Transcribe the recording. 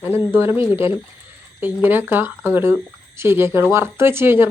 ഞാൻ എന്തോരം മീൻ കിട്ടിയാലും ഇങ്ങനെയൊക്കെ അങ്ങോട്ട് ശരിയാക്കിയാണ് വറുത്ത് വെച്ച് കഴിഞ്ഞാൽ.